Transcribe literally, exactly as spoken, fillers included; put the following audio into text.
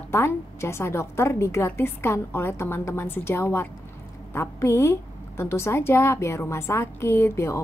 Jasa dokter digratiskan oleh teman-teman sejawat. Tapi tentu saja biaya rumah sakit, biaya.